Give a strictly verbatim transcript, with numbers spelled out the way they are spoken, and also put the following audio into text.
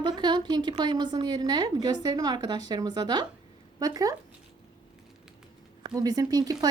Bakın Pinkie Pie'ımızın yerine gösterelim arkadaşlarımıza da. Bakın. Bu bizim Pinkie Pie.